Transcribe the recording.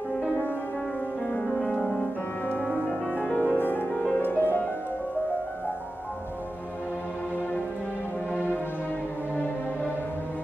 (no speech)